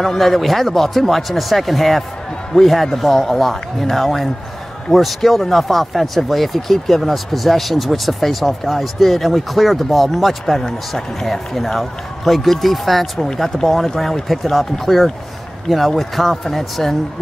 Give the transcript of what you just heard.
I don't know that we had the ball too much. In the second half, we had the ball a lot, you know, and we're skilled enough offensively if you keep giving us possessions, which the face-off guys did, and we cleared the ball much better in the second half, you know. Played good defense. When we got the ball on the ground, we picked it up and cleared, you know, with confidence, and